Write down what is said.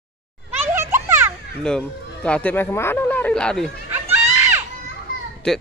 Nggak bisa terbang. Belum. Tuh adik main kemana lari-lari? Adik.